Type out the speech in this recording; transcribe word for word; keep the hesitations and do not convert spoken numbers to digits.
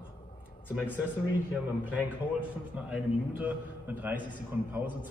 Zum Accessory, hier haben wir einen Plank Hold, fünf mal eine Minute mit dreißig Sekunden Pause.